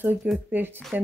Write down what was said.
Gökberk.